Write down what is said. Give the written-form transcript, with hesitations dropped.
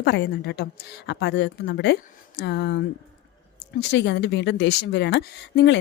പറയുന്നുണ്ട് കേട്ടോ. അപ്പോൾ അത് കേൾക്കുമ്പോൾ നമ്മുടെ ശ്രീകാന്തിന് വീണ്ടും ദേഷ്യം വരികയാണ്. നിങ്ങൾ